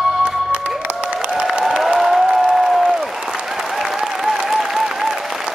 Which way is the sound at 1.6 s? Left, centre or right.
Centre.